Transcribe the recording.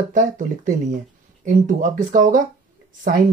लगता है तो लिखते नहीं है। इनटू अब किसका होगा, साइन।